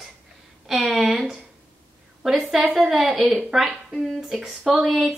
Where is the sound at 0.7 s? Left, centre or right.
Centre.